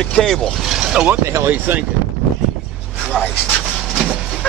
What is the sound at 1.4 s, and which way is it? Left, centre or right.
Speech, right.